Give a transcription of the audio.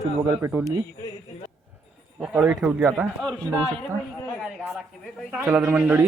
चूल वगैरे पेटवली, कढई ठेवली आता, तुम्ही बघू शकता. चला तर मंडळी.